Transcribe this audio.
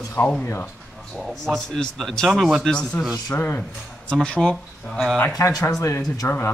Trau mir. What is that? Tell me what this is Das ist first. Schön. 怎么说？ I can't translate it into German.